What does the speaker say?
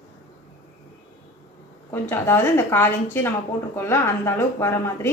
கொஞ்சம், அதாவது இந்த 1/4 இன்ச்சு நம்ம போட்டிருக்கோம்ல அந்த அளவுக்கு வர மாதிரி.